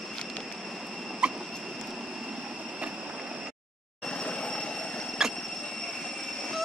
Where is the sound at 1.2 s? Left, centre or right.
Right.